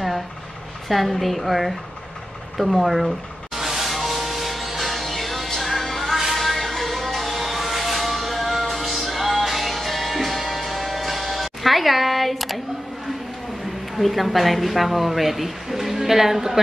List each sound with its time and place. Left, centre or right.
0.8 s a woman's voice: centre
2.5 s music: centre
13.9 s a woman's voice: centre